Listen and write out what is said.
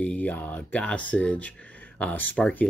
Gossage, Sparky.